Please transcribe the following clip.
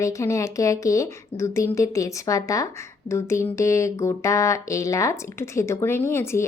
এখানে একে একে 2-3টে তেজপাতা, 2-3টে গোটা এলাচ একটু থেতো করে নিয়েছি।